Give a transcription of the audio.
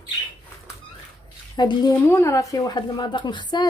هاد الليمون راه فيه واحد المذاق مختلف.